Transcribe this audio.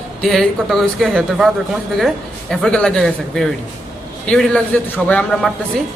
তে এই কথা কইসকে হেতের পাড়া কমাইতে থেকে এফআর লাগে গেছে পিরিয়ডি পিরিয়ডি লাগছে। তো সবাই আমরা মারতেছি।